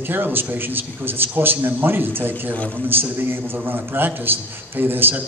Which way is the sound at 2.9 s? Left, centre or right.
Right.